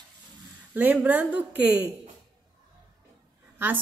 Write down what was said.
Lembrando que as